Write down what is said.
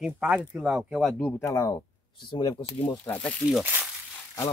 Quem paga aquilo lá, ó, que é o adubo, tá lá, ó. Não sei se a mulher vai conseguir mostrar. Tá aqui, ó. Olha lá.